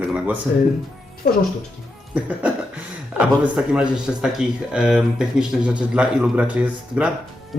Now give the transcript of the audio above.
Tego na głos. Tworzą sztuczki. A powiedz w takim razie jeszcze z takich technicznych rzeczy, dla ilu graczy jest gra?